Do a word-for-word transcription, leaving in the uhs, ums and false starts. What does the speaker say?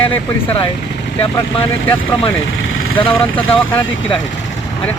न्यायालय परिसर आहे, त्याप्रमाणे त्याचप्रमाणे जनावरांचा दवाखाना देखील आहे आणि.